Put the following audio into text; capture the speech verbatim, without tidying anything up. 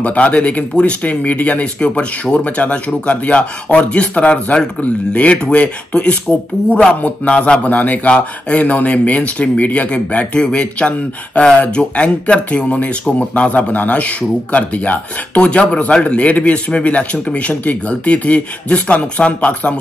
बता दें, लेकिन पूरी स्ट्रीम मीडिया ने इसके ऊपर शोर मचाना शुरू कर दिया और जिस तरह रिजल्ट लेट हुए तो इसको पूरा मुतनाज़ा बनाने का इन्होंने main stream media के बैठे हुए चंद जो एंकर थे उन्होंने इसको मुतनाज़ा बनाना शुरू कर दिया। तो जब रिजल्ट लेट भी, इसमें भी इलेक्शन कमीशन की गलती थी जिसका नुकसान पाकिस्तान।